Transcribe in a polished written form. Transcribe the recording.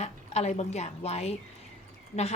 อะไรบางอย่างไว้ นะคะ